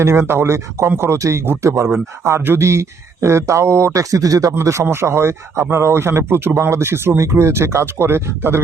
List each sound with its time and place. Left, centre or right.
0.0 s speech: right